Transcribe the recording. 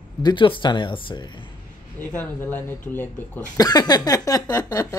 দ্বিতীয় স্থানে আছে। এই কারণে লাইনে একটু লেগ ব্যাক করে।